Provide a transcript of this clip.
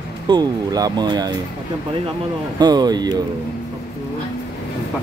Lama ya. Macam paling lama tu. Oh iya. 44.